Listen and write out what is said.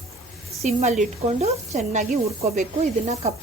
ಸಿಮ್ಮಲ್ಲಿ ಇಟ್ಕೊಂಡು ಚೆನ್ನಾಗಿ ಹುರ್ಕೋಬೇಕು. ಇದನ್ನು.